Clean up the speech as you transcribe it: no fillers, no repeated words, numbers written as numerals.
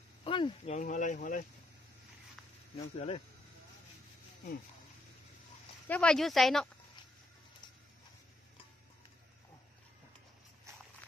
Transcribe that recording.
มัน ยองหัวไหล่ หัวไหล่ ยองเสือเลย จักว่าอยู่ไสเนาะ